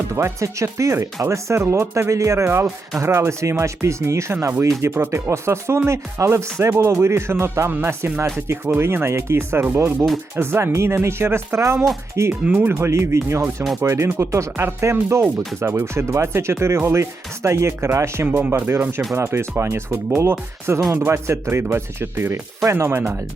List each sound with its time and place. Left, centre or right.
0.1 s speech: right
7.8 s speech: right
8.2 s speech: right
12.3 s speech: right
18.3 s speech: right